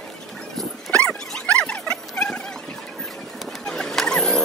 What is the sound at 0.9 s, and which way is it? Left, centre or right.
Dog, centre.